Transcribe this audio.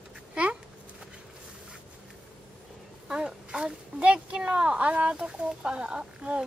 え？デッキの穴のとこからもう。